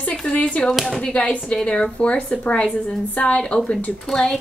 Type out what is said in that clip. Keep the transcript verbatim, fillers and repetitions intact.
Six of these to open up with you guys today. There are four surprises inside, open to play.